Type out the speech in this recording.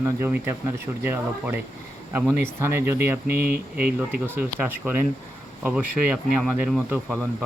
জমিতে আপনার সূর্যের আলো পড়ে, এমন স্থানে যদি আপনি এই লতিকচু চাষ করেন, অবশ্যই আপনি আমাদের মতো ফলন পাবেন।